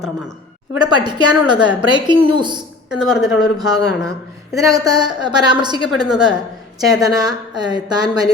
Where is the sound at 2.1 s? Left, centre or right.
Centre.